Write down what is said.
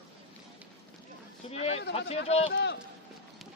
수비 같이 해줘.